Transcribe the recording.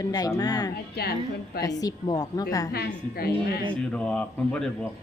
นได้มา อาจารย์เพิ่นไป กระซิบบอกเนาะค่ะ เดินทางไกลมาก ซื้อดอกมันบ่ได้บอก